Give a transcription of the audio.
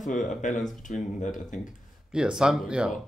A balance between that, I think. Yeah,